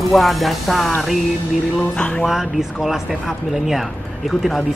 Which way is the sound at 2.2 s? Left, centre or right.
Centre.